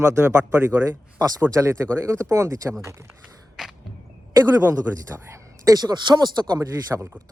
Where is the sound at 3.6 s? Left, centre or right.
Centre.